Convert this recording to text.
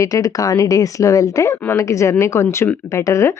Related కాని డేస్లో వెళ్తే మనకి జర్నీ కొంచెం బెటర్.